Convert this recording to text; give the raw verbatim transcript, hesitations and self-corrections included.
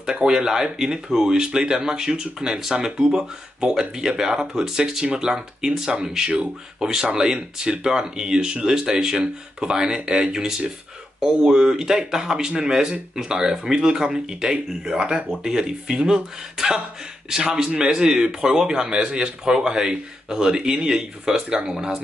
Der går jeg live inde på Splay Danmarks YouTube-kanal sammen med Bubber, hvor at vi er værter på et seks timer langt indsamlingsshow, hvor vi samler ind til børn i Sydøstasien på vegne af UNICEF. Og øh, i dag, der har vi sådan en masse, nu snakker jeg for mit vedkommende, i dag lørdag, hvor det her det er filmet, der så har vi sådan en masse prøver, vi har en masse, jeg skal prøve at have, hvad hedder det, inde i for første gang, hvor man har sådan.